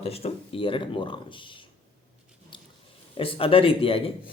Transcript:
ಎಷ್ಟು? 2 ಮೂರಾಂಶ. ಎಸ್, ಅದೇ ರೀತಿಯಾಗಿ.